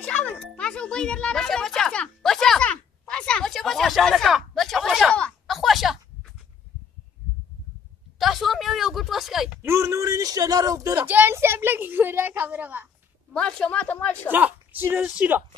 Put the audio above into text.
پاسه اوبه یې درله راوړه. بچا بچا بچا. پاسه. بچا بچا. اخواشه هلکه. بچا بچا اخواشه. تاسو هم یو یو ګوټ وڅښئ. نور نور نشته، لاره اوږده ده. جان صاحب لږ نوره خبره وه. مړ شه، ماته مړ شه. ځه سیده سیده.